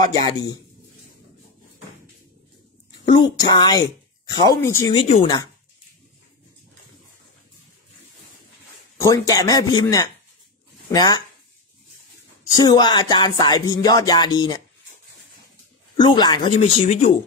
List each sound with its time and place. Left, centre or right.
0.0 s music: centre
3.1 s speech: centre
4.3 s music: centre
4.9 s speech: left
9.0 s music: centre
12.5 s music: centre
16.0 s speech: centre
16.5 s speech: left